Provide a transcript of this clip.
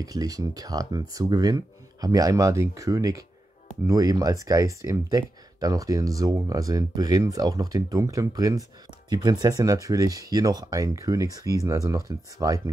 Königlichen Karten zu gewinnen. Haben hier einmal den König nur eben als Geist im Deck, dann noch den Sohn, also den Prinz, auch noch den dunklen Prinz. Die Prinzessin natürlich, hier noch einen Königsriesen, also noch den zweiten.